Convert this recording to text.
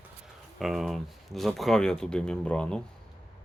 Запхав я туди мембрану.